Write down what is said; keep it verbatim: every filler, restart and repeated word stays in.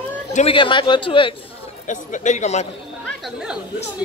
Did we get Michael a two X? That's, there you go, Michael. Michael.